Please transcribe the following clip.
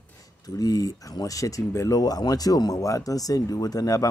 Torí àwọn iṣẹ́ tí ń bẹ lọ́wọ́ àwọn tí ò mọ̀ wá tán send owó tán ní abá.